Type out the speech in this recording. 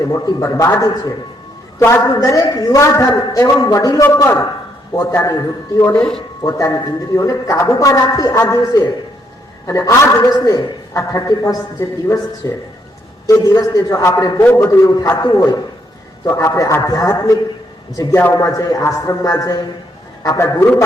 મોટી બરબાદી છે. તો આજનું દરેક યુવાધન એવં વડીલો પણ પોતાની વૃત્તિઓને, પોતાની ઇન્દ્રિયોને કાબુમાં રાખી આ દિવસે અને આ દિવસને, આ 31st જે દિવસ છે, એ દિવસને જો આપણે બહુ બધું એવું થતું હોય તો આપણે આધ્યાત્મિક જગ્યાઓમાં જઈ, આશ્રમમાં જઈ, આપણા ગુરુ.